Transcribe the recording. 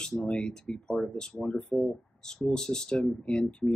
Personally, to be part of this wonderful school system and community.